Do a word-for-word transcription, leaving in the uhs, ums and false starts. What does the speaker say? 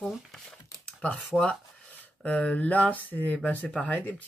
Parfois, euh, là, c'est bah, c'est pareil, des petits.